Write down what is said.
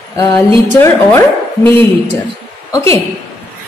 liter or milliliter. Okay.